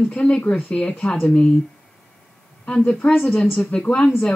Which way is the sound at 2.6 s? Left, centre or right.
Left.